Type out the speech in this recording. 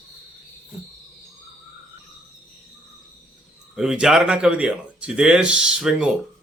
ഒരു വിചാരണ കവിതയാണ്. ചിതേഷ് വെങ്ങൂർ.